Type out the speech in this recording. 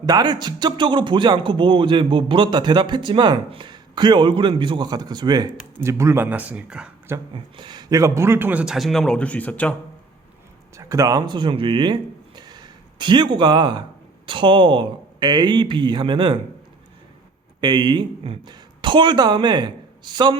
나를 직접적으로 보지 않고 뭐 이제 뭐 물었다 대답했지만 그의 얼굴엔 미소가 가득했어. 왜? 이제 물을 만났으니까. 그죠? 응. 얘가 물을 통해서 자신감을 얻을 수 있었죠. 자, 그 다음 서술형주의. 디에고가 tall A, B 하면은 A, tall 다음에 some.